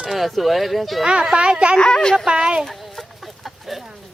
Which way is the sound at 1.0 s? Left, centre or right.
Right.